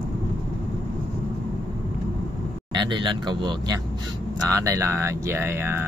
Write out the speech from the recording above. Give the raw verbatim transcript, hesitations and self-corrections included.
Đi lên cầu vượt nha. Đó, đây là về.